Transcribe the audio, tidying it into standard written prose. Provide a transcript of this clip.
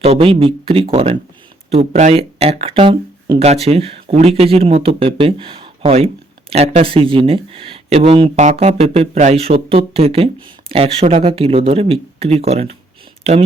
তবেই বিক্রি করেন। তো প্রায় একটা গাছে 20 কেজির মতো পেঁপে হয় একটা সিজনে এবং পাকা পেঁপে প্রায় 70 থেকে 100 টাকা কিলো দরে বিক্রি করেন। তো আমি